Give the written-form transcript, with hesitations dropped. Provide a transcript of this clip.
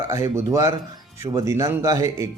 आहे बुधवार, शुभ दिनांक आहे.